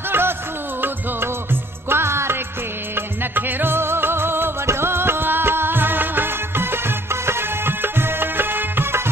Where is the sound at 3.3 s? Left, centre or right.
Right.